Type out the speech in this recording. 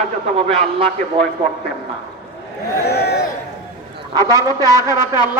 যথাযথভাবে আল্লাহকে ভয় করতেন না। আদালতে আখেরাতে আল্লাহ।